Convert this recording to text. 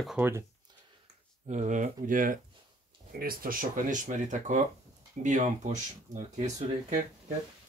Hogy ugye biztos sokan ismeritek a biampos készülékeket.